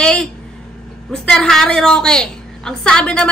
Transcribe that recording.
Mr. Harry Roque. Ang sabi naman